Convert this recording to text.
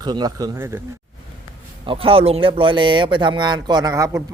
ครึ่งละครึ่งให้เด้อ เอาข้าวลงเรียบร้อยแล้ว ไปทำงานก่อนนะครับคุณ